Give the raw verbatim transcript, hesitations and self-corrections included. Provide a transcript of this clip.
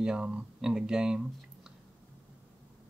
Um, in the game.